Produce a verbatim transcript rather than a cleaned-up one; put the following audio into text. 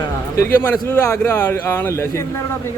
ശരിക്കും മനസ്സിലൊരു ആഗ്രഹം ആ- ആണല്ലേ ശരിക്കും? എല്ലാവരോടും അഭിനയിക്കാൻ.